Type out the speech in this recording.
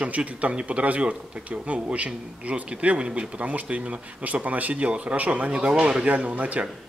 Чуть ли там не под развертку такие вот, ну, очень жесткие требования были, потому что именно, ну, чтобы она сидела хорошо, она не давала радиального натяга.